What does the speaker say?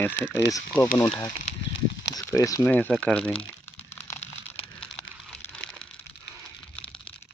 ऐसे इसको अपन उठा के इसको इसमें ऐसा कर देंगे।